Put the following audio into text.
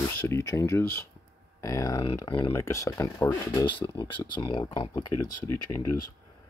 City changes, and I'm going to make a second part to this that looks at some more complicated city changes.